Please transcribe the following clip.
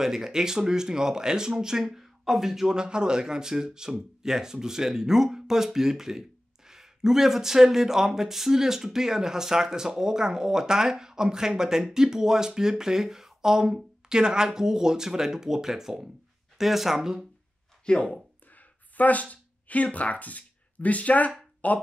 Jeg lægger ekstra løsninger op og alle sådan nogle ting, og videoerne har du adgang til, som du ser lige nu, på Aspiri Play. Nu vil jeg fortælle lidt om, hvad tidligere studerende har sagt, altså årgangen over dig, omkring hvordan de bruger Aspiri Play, og om generelt gode råd til, hvordan du bruger platformen. Det er samlet herover. Først, helt praktisk. Hvis jeg